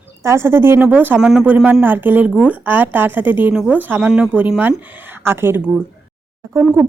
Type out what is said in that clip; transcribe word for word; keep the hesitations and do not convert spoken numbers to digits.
তার সাথে দিয়ে নেবো সামান্য পরিমাণ নারকেলের গুড় আর তার সাথে দিয়ে নেবো সামান্য পরিমাণ আখের গুড়। এখন খুব।